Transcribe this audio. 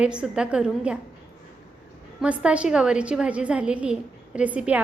सुद्धा करून घ्या. मस्त अशी गवारीची भाजी झालेली आहे. रेसिपी.